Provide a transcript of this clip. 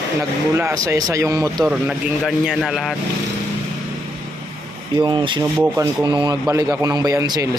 Nagmula sa isa yung motor, naging ganyan na lahat. Yung sinubukan ko nung nagbalik ako ng buy and sell.